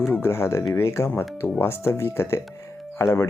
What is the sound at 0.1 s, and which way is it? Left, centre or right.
Speech, left.